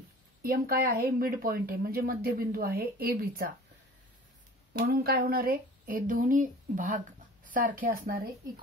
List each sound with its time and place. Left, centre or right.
0.4 s speech: right
4.7 s speech: right